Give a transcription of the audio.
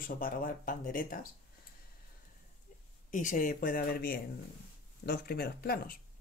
Para robar panderetas y se pueda ver bien los primeros planos.